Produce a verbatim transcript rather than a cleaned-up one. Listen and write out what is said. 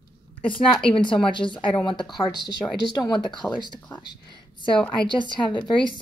It's not even so much as I don't want the cards to show. I just don't want the colors to clash. So I just have it very